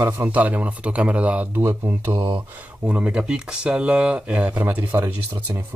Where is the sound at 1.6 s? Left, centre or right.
Right.